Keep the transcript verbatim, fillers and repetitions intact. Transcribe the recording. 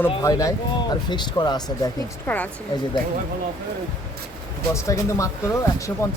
কোনো ভয় নাই। আর ফিক্সড করা আছে দেখেন, ফিক্সড করা আছে। এই যে দেখেন গজটা কিন্তু মাত্র একশো পঞ্চাশ।